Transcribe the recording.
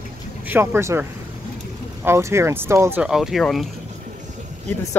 Shoppers are out here and stalls are out here on either side.